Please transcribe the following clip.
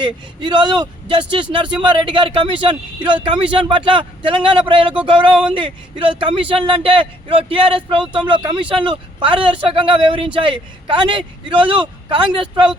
ఈరోజు జస్టిస్ నరసింహారెడ్డి గారి కమిషన్, ఈరోజు కమిషన్ పట్ల తెలంగాణ ప్రజలకు గౌరవం ఉంది. ఈరోజు కమిషన్లు అంటే ఈరోజు టీఆర్ఎస్ ప్రభుత్వంలో కమిషన్లు పారదర్శకంగా వ్యవహరించాయి. కానీ ఈరోజు కాంగ్రెస్ ప్రభుత్వం.